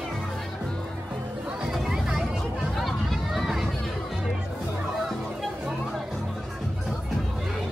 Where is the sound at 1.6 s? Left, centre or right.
Centre.